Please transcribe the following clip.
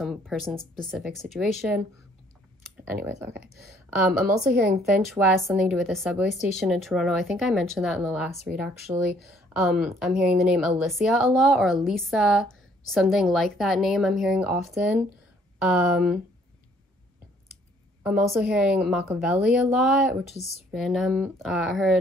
Some person specific situation. Anyways, okay. I'm also hearing Finch West, something to do with a subway station in Toronto. I think I mentioned that in the last read, actually. I'm hearing the name Alicia a lot, or Elisa, something like that name I'm hearing often. I'm also hearing Machiavelli a lot, which is random. I heard